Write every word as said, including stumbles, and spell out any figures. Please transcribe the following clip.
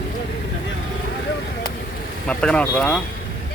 మెత్తగానే ఉంటుందా?